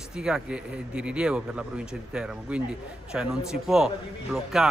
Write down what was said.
Che è di rilievo per la provincia di Teramo, quindi cioè, non si può bloccare.